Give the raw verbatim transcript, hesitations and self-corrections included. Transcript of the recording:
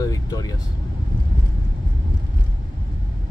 De victorias.